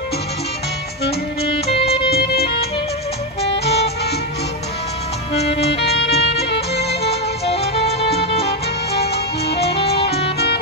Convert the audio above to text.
(no speech)